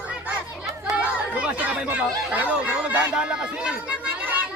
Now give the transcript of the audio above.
Lucas, yung kamay mo ba? Nahulog, nahulog, dahan-dahan lang kasi.